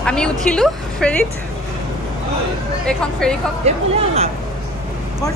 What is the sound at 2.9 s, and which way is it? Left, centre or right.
Speech, centre.